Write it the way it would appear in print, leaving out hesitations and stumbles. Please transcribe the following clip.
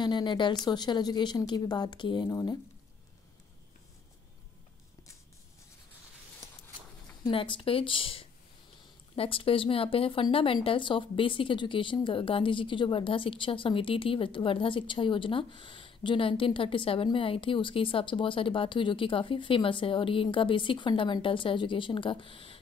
And adult social education की भी बात की है इन्होंने। नेक्स्ट पेज में यहाँ पे है fundamentals of basic education. Gandhi ji की जो वर्धा शिक्षा समिति थी, वर्धा शिक्षा योजना जो 1937 में आई थी, उसके हिसाब से बहुत सारी बात हुई जो कि काफ़ी फेमस है और ये इनका बेसिक फंडामेंटल्स है एजुकेशन का।